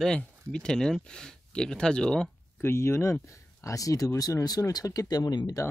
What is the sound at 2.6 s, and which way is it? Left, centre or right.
Speech, left.